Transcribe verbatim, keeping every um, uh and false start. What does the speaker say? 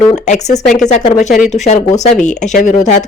Axis बँकेचा कर्मचारी तुषार गोसावी याच्या विरोधात.